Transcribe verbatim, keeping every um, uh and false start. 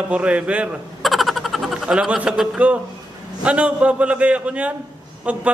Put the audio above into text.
Forever. Alam mo ang sagot ko? Ano, papalagay ako niyan? Magpa